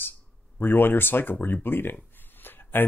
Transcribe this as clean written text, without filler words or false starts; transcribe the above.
Were you on your cycle? Were you bleeding? And